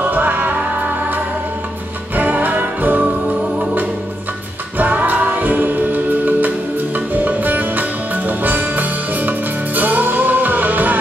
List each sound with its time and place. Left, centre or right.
0.1 s music: right
2.1 s music: right
4.7 s music: right